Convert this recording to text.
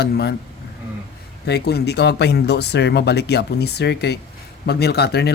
Month. Kay kung hindi ka magpahinlo, sir, mabalik gyapon ni sir kay mag nail cutter.